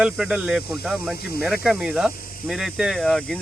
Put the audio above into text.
పెడ్డలు లేకుండా మంచి మెరక మీద మీరైతే గింజ.